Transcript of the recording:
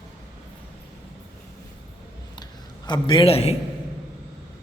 हा बेड आहे.